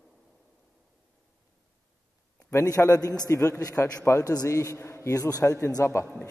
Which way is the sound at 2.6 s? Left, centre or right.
Left.